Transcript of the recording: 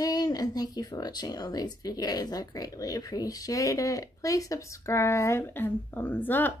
And thank you for watching all these videos. I greatly appreciate it. Please subscribe and thumbs up.